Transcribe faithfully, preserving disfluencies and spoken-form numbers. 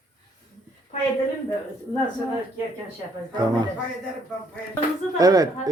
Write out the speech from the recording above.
Pay edelim de ondan sonra yerken şey yaparız. Tamam. Pay ederim ben pay ederim. Evet.